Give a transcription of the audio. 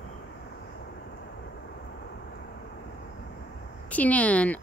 티는.